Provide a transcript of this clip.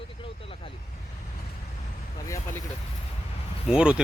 तिकडे उतरला खाली, या पलीकडे. मोर होते.